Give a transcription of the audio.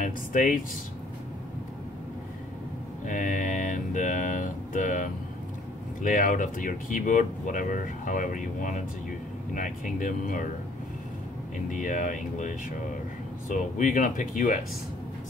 United States, and the layout of your keyboard, whatever, however you want it, to United Kingdom or India, English, or so we're gonna pick US.